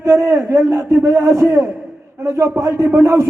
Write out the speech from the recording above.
કરે વેલનાથની દયા હશે અને જો પાર્ટી બનાવશું.